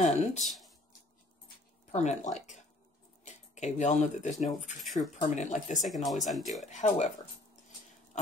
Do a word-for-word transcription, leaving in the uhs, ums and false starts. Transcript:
Permanent like. Okay, we all know that there's no true permanent like this. I can always undo it. However,